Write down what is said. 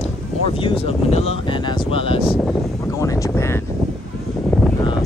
More views of Manila, and as well as we're going to Japan.